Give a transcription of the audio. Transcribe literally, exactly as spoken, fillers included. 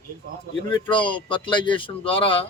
In vitro fertilisation ద్వారా.